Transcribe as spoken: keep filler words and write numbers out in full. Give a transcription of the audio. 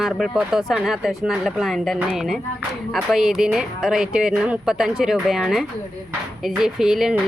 Marble പോത്തോസാണ്. അത്യാവശ്യം നല്ല plant തന്നെയാണ്. അപ്പോൾ ഇതിന് റേറ്റ് വരുന്നത് മുപ്പത്തഞ്ച് രൂപയാണ്. ജിഫിയിലുള്ള.